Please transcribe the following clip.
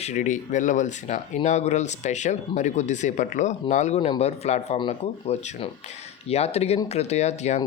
షిరిడి వెళ్ళవలసిన inaugural special మరికొద్దిసేపట్లో 4 number ప్లాట్ఫామ్నకు వచ్చును. यात्रीगण कृपया ध्यान।